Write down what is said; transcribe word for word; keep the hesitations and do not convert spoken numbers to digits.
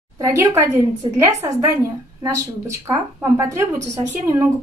Дорогие рукодельницы, для создания нашего бычка вам потребуется совсем немного.